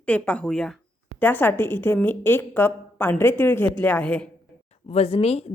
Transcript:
ते पाहूया. त्यासाठी इथे मी 1 कप पांढरे तीळ घेतले आहे. वजनी.